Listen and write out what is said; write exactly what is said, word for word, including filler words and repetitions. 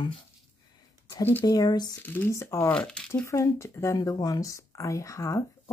Teddy bears. These are different than the ones I have.